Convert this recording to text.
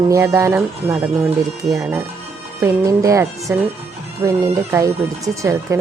കന്യാദാനം നടന്നുകൊണ്ടിരിക്കുകയാണ്. പെണ്ണിന്റെ അച്ഛൻ പെണ്ണിന്റെ കൈ പിടിച്ച് ചെറുക്കന്.